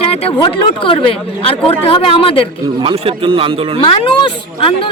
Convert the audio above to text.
পঞ্চায়েতে ভোট লুট করবে, আর করতে হবে আমাদেরকে। মানুষের জন্য আন্দোলন। মানুষ আন্দোলন।